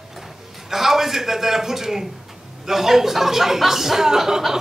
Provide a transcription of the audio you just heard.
How is it that they're putting the holes in the cheese?